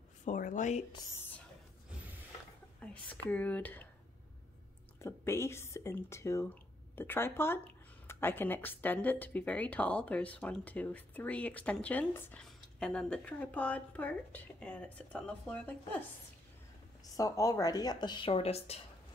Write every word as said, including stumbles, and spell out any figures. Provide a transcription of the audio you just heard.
Four lights. I screwed the base into the tripod. I can extend it to be very tall. There's one, two, three extensions, and then the tripod part, and it sits on the floor like this. So already at the shortest